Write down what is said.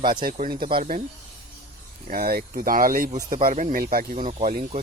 বাছাই করে নিতে পারবেন। একটু দাঁড়ালেই বুঝতে পারবেন মেল পাখিগুলো কলিং।